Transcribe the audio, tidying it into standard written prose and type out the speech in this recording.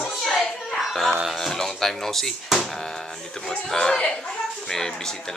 At long time no see. Dito po at may bisita.